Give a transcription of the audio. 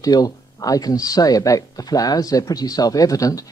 Deal I can say about the flowers. They're pretty self-evident.